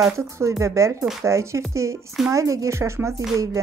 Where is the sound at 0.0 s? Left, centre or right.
Right.